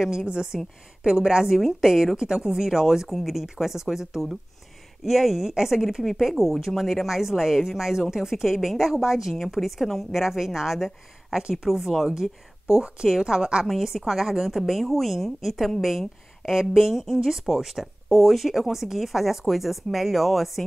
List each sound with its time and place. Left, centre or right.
0.0 s a woman's voice: centre
13.7 s a woman's voice: centre